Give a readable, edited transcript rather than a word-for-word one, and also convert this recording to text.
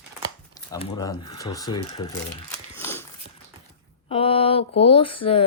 암울한 조수의 표정. 고스.